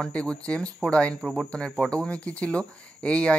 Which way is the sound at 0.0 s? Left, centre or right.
Centre.